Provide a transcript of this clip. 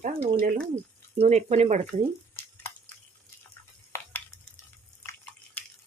నూనెలో నూనె ఎక్కువనే పడుతుంది.